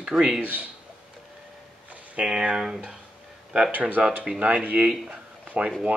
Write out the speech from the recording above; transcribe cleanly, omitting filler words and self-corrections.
Degrees, and that turns out to be 98.1